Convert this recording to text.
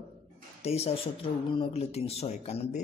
23 ଆଉ 17 ଗୁଣନ କଲେ 391।